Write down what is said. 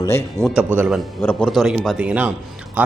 மூத்த புதல்வன். இவரை பொறுத்த வரைக்கும் பார்த்தீங்கன்னா